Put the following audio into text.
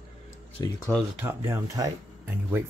So you close the top down tight and you wait.